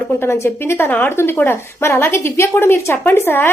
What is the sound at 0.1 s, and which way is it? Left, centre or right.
A woman's voice, left.